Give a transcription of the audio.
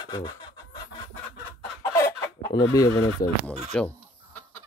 Unu behave unuself, man. Ciao.